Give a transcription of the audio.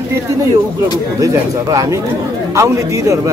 त्यति नै यो उग्र रूप हुँदै जान्छ र हामी आउने दिनहरूमा।